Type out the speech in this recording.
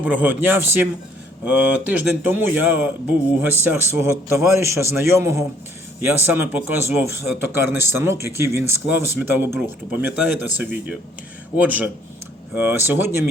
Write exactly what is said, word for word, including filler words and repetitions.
Доброго дня всім. Е, Тиждень тому я був у гостях свого товариша, знайомого. Я саме показував е, токарний станок, який він склав з металобрухту. Пам'ятаєте це відео? Отже, е, сьогодні.